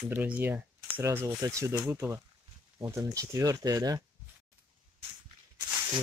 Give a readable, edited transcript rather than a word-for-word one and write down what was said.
Друзья, сразу вот отсюда выпало. Вот она четвертая, да?